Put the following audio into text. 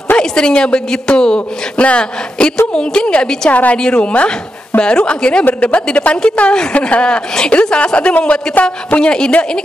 Istrinya begitu? Nah, itu mungkin nggak bicara di rumah, baru akhirnya berdebat di depan kita. Nah, itu salah satu yang membuat kita punya ide ini.